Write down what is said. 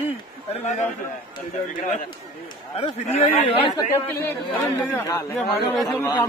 अरे ले जाओ, ले जाओ, ले जाओ। अरे फ्री है ये। अरे ले जाओ, ये हमारे वैसे भी काम।